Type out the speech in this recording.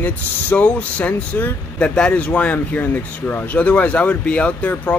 It's so censored that that is why I'm here in this garage. Otherwise, I would be out there probably.